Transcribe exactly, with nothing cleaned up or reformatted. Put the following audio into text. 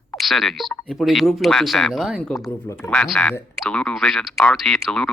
Settings. ఇప్పుడు ఈ గ్రూప్లో చూసాం కదా, ఇంకో గ్రూప్లోకి వెళ్దాం. WhatsApp. అదే. Telugu Vision. R T. Telugu.